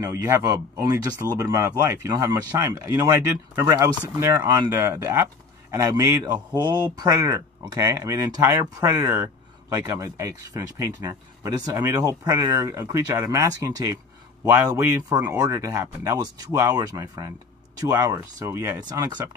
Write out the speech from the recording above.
You have only just a little bit amount of life. You don't have much time. You know what I did? Remember, I was sitting there on the app, and I made a whole predator, okay? I made an entire predator, like I finished painting her, but I made a whole predator, a creature out of masking tape while waiting for an order to happen. That was 2 hours, my friend. 2 hours. So yeah, it's unacceptable.